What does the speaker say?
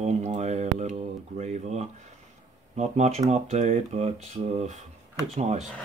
My little Graver. Not much an update, but it's nice.